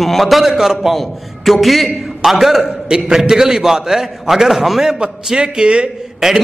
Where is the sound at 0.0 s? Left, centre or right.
Centre.